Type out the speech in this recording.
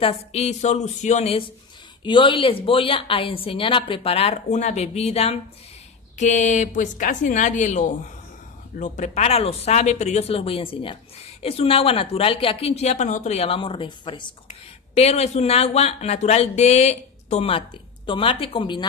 Y soluciones. Y hoy les voy a enseñar a preparar una bebida que pues casi nadie lo prepara, lo sabe, pero yo se los voy a enseñar. Es un agua natural que aquí en Chiapas nosotros le llamamos refresco, pero es un agua natural de tomate, tomate combinado.